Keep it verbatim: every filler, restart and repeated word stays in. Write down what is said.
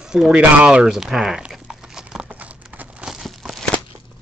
forty dollars a pack.